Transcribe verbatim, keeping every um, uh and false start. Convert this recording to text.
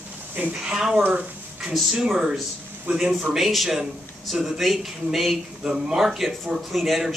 Empower consumers with information so that they can make the market for clean energy.